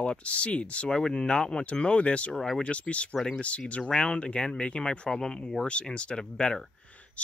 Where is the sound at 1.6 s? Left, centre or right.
Left.